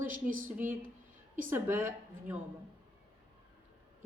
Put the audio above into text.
Навколишній світ і себе в ньому.